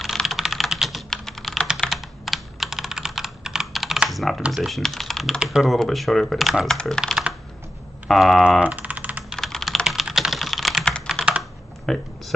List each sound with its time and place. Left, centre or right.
0.0 s typing: centre
1.8 s computer keyboard: centre
4.1 s typing: centre
4.6 s speech: centre
6.7 s speech: centre
8.1 s speech: centre
8.5 s typing: centre
9.4 s typing: centre
11.2 s computer keyboard: centre
11.9 s speech: centre